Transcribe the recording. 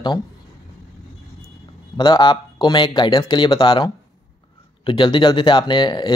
हूँ, मतलब आपको मैं एक गाइडेंस के लिए बता रहा हूँ, तो जल्दी जल्दी से आपने।